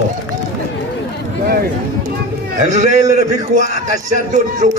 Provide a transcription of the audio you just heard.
Hynrei lada phi kwah ka shadut ruh.